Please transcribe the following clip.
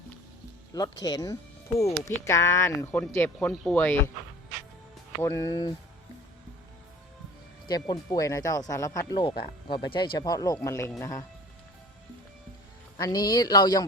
รถเข็นผู้พิการ คนเจ็บคนป่วย คนเจ็บคนป่วยนะเจ้า สารพัดโรคอะ่ะ ก็ไม่ใช่เฉพาะโรคมะเร็งนะคะ อันนี้เรายัง